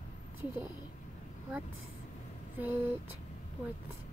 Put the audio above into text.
Today, let's visit with.